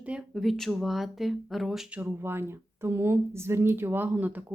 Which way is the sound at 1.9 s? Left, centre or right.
Right.